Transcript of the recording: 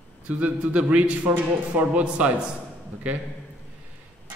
to the bridge for both sides. Okay.